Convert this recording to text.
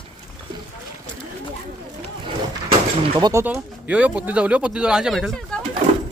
तो तो तो यो यो पोतली जाऊ, यो पोतली जाऊ, आमच्या भेटेल.